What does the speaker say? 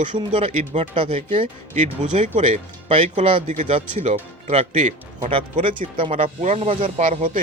বসুন্ধরা ইটভাট্টা থেকে ইট বোঝাই করে পাইকোলার দিকে যাচ্ছিল ট্রাকটি। হঠাৎ করে চিত্তামারা পুরান বাজার পার হতে।